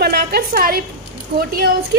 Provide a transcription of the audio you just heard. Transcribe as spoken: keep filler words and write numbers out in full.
बनाकर सारी गोटियां उसकी।